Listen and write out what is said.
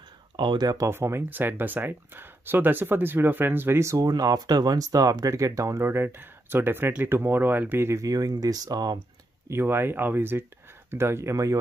how they are performing side by side. So that's it for this video, friends. Very soon after, once the update get downloaded, so definitely tomorrow I'll be reviewing this UI, how is it, the MIUI.